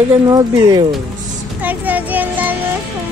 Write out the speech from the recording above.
Lleguen nuevos videos. Que se.